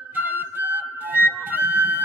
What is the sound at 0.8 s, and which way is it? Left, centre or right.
Flute, right.